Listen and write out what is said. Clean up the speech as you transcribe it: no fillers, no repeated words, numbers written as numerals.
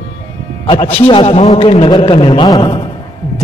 अच्छी आत्माओं के नगर का निर्माण।